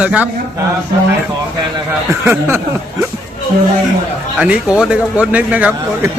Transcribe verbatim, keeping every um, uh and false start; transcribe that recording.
อครับ ครับขายของแทนนะครับ อันนี้โค้ชนะครับโค้ชนึกนะครับโค้ช